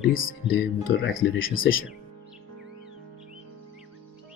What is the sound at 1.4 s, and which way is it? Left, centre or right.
Speech, left.